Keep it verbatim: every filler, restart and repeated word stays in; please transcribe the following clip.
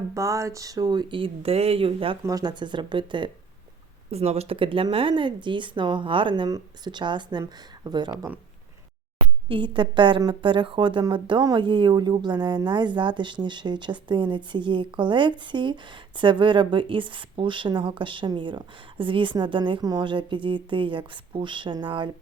Бачу ідею, як можна це зробити, знову ж таки, для мене дійсно гарним сучасним виробом. І тепер ми переходимо до моєї улюбленої, найзатишнішої частини цієї колекції. Це вироби із вспушеного кашеміру. Звісно, до них може підійти як вспушена.